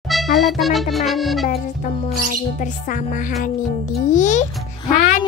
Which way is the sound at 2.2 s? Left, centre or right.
Left.